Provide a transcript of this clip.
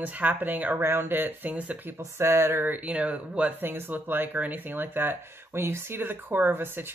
Happening around it, things that people said, or, you know, what things look like or anything like that. When you see to the core of a situation,